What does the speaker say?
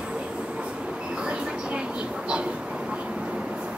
お乗り間違いにご注意ください。